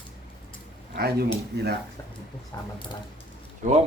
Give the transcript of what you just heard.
หาอยู่หม้องนี่ละ สามอันตราย ชม